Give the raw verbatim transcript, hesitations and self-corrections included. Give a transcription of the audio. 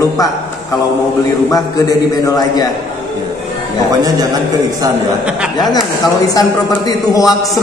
Lupa kalau mau beli rumah ke Dedi Bedol aja. Ya. Pokoknya jangan ke Iksan ya. Jangan, kalau Iksan Properti itu hoax.